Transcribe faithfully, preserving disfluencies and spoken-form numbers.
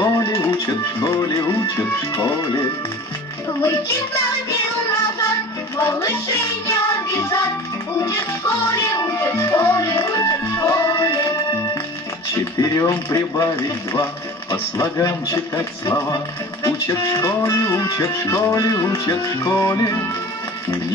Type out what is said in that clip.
Школе, учат в школе, учат в школе. Вычитать и умножать, малышей не обижать. Учат в школе, учат в школе, учат в школе. Четырем прибавить два, по слогам читать слова. Учат в школе, учат в школе, учат в школе.